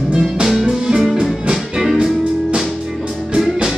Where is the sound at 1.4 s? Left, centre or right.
Centre.